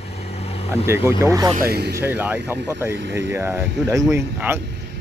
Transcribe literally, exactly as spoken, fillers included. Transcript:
Anh chị cô chú có tiền thì xây lại, không có tiền thì cứ để nguyên ở.